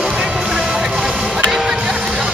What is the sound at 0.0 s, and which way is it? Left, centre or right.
Music, centre.